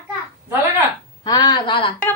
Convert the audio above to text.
झाला का? हा, झाला.